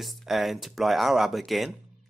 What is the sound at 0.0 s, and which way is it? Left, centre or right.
Speech, centre.